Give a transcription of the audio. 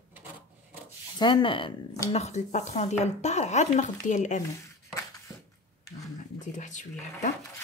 حتى ناخذ ال patron ديال الظهر عاد ناخذ ديال الامام. نزيد واحد شوية هكذا.